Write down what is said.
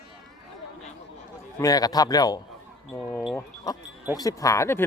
แม่ก็ทับแล้วโอ้ 65เนี่ยพี่